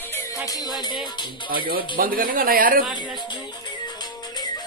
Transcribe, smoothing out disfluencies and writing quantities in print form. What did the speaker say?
Happy birthday. आगे और बंद करना गाना यार। God bless you.